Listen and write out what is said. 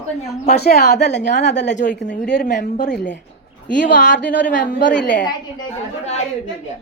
പക്ഷെ അതല്ല, ഞാൻ അതല്ല ചോദിക്കുന്നത്. ഇവിടെ ഒരു മെമ്പർ ഇല്ലേ? ഈ വാർഡിനൊരു മെമ്പർ ഇല്ലേ?